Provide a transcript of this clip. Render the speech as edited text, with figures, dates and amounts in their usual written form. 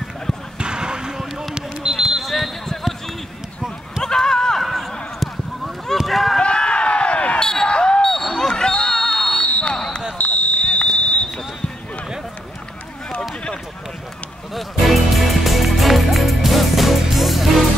Nie przechodzi!